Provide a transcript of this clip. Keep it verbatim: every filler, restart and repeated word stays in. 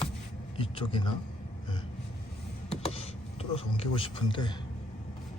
이쪽이나, 예, 뚫어서 옮기고 싶은데.